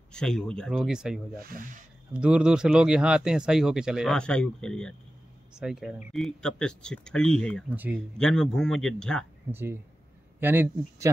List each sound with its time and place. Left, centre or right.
0.1 s speech: centre
1.4 s speech: right
2.1 s speech: centre
7.7 s speech: centre
8.2 s speech: centre
9.5 s speech: centre